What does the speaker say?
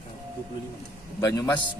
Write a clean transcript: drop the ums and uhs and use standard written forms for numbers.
Banyumas.